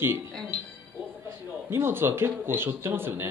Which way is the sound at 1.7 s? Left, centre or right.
Right.